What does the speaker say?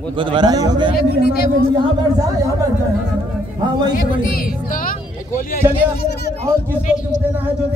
गोद भराई हो गया। यहाँ बैठ जा, यहाँ बैठ जा। हाँ वही। चलिए, और किसको गिफ्ट देना है जो।